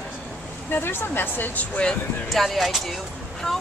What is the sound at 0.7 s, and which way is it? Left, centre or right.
Speech, left.